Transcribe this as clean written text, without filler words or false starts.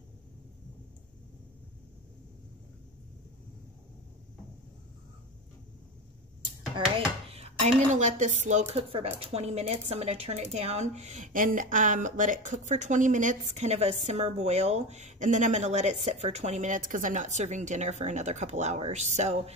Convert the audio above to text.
All right, I'm gonna let this slow cook for about 20 minutes. I'm gonna turn it down and let it cook for 20 minutes, kind of a simmer boil. And then I'm gonna let it sit for 20 minutes because I'm not serving dinner for another couple hours. So.